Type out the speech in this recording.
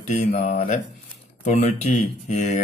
4 97.